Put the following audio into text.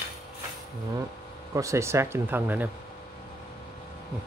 Đó, có xây sát trên thân nè anh em.